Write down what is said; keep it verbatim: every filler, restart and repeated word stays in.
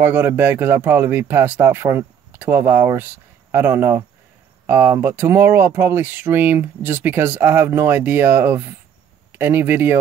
I go to bed, 'cause I'll probably be passed out for twelve hours. I don't know. Um, but tomorrow I'll probably stream, just because I have no idea of any video.